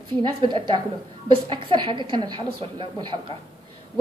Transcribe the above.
في ناس بدأت تاكله، بس أكثر حاجة كان الحلص والحلقة.